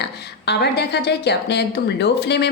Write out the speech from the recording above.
আবার দেখা যায় কি আপনি একদম লো ফ্লেমে।